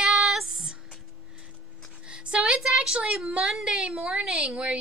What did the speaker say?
Ass. So it's actually Monday morning where